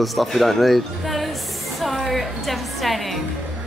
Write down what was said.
The stuff we don't need. That is so devastating.